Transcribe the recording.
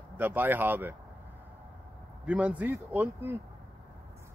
dabei habe. Wie man sieht, unten